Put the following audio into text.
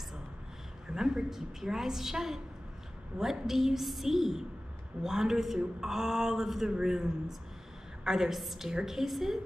Remember, keep your eyes shut. What do you see? Wander through all of the rooms. Are there staircases?